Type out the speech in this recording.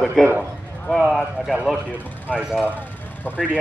A good one. Well, I got lucky tonight. McCready.